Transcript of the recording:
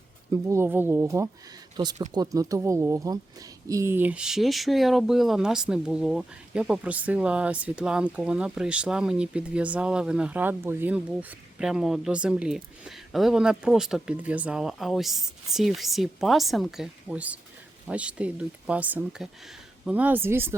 Було волого, то спекотно, то волого. І ще що я робила, нас не було. Я попросила Світланку, вона прийшла, мені підв'язала виноград, бо він був прямо до землі. Але вона просто підв'язала. А ось ці всі пасенки, ось, бачите, йдуть пасенки. Вона, звісно,